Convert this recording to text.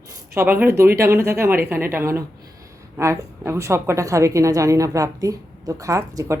সবার ঘরে দড়ি টাঙানো থাকে, আমার এখানে টাঙানো। আর এখন সব কটা খাবে কিনা জানি না প্রাপ্তি, তো খাক যে কটা।